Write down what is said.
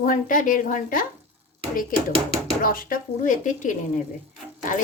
ঘন্টা 1.5 ঘন্টা রেখে দেবো, রসটা পুরো এতে টেনে নেবে। তাহলে।